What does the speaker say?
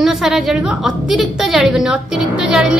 ଦିନ ସାରା ଜାଳିବ, ଅତିରିକ୍ତ ଜାଳିବେନି। ଅତିରିକ୍ତ ଜାଳିଲେ।